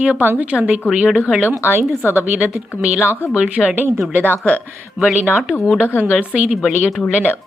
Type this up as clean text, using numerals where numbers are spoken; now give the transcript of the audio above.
பங்குச்சந்தை குறியீடுகளும் 5% மேலாக வீழ்ச்சியடைந்துள்ளதாக வெளிநாட்டு ஊடகங்கள் செய்தி வெளியிட்டுள்ளன.